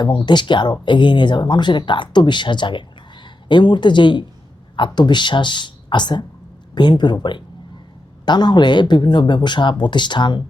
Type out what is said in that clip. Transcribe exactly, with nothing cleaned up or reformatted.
এবং দেশকে আরও এগিয়ে নিয়ে যাবে। মানুষের একটা আত্মবিশ্বাস জাগে। এই মুহূর্তে যেই আত্মবিশ্বাস আছে বিএনপির উপরে, তা না হলে বিভিন্ন ব্যবসা প্রতিষ্ঠান।